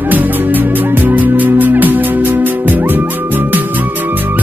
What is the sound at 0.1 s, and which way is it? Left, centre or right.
Music, right.